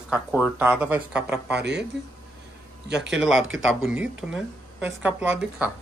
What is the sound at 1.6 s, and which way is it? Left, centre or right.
Speech, right.